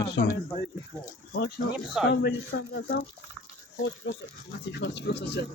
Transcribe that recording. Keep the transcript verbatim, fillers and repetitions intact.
Chodź, no, Nie pchaj. Będziesz sam wracał? Chodź, proszę. Mati, chodź, proszę cię.